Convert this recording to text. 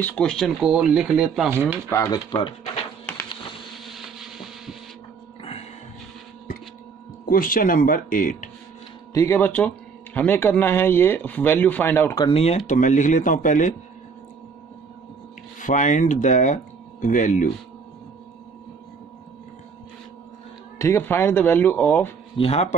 इस क्वेश्चन को लिख लेता हूं कागज पर। क्वेश्चन नंबर 8, ठीक है बच्चों, हमें करना है ये value find out करनी है, तो मैं लिख लेता हूं पहले find the value, ठीक है, find the value of, यहाँ पर।